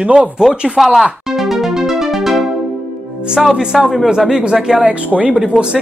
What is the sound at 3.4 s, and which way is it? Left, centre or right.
Speech, centre.